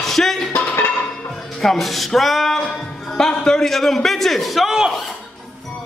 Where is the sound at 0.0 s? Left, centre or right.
Centre.